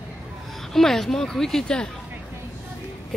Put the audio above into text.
I might ask Mom, can we get that?